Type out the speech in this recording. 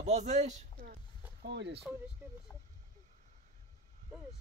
بازش؟ ولش.